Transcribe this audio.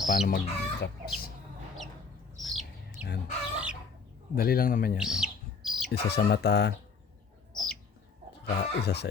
Paano mag-drops. Yan. Dali lang naman yan. Oh. Isa sa mata, saka isa sa